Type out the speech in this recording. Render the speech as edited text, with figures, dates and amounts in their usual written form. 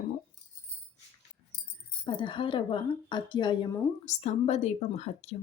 16వ అధ్యాయము స్తంభదీప మహత్యం.